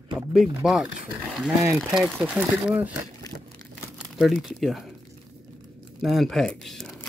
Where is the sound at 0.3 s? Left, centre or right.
Centre.